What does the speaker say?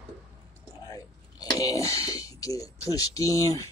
Alright, and get it pushed in.